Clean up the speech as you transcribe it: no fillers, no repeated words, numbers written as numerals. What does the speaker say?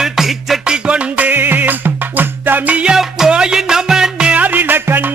தீச்சட்டி கொண்டு உத்தமிய போய் நம்ம நேரில.